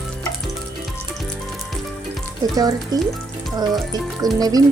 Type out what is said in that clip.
त्याच्यावरती एक नवीन.